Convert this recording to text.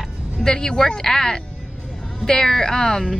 That he worked at, their